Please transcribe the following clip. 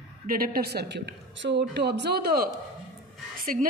Detector circuit. So to observe the signal